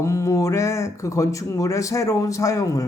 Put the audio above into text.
건물의 그 건축물의 새로운 사용을.